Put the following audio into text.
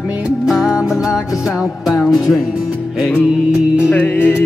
Me mama like a southbound train. Hey.